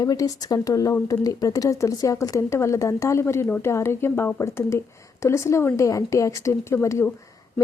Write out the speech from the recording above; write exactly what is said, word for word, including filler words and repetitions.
Diabetes కంట్రోల్లో ఉంటుంది. ప్రతిరోజు తులసి ఆకులు తినటం వల్ల దంతాలు మరియు నోటి ఆరోగ్యం బాగుపడుతుంది. తులసిలో ఉండే యాంటీ ఆక్సిడెంట్లు మరియు.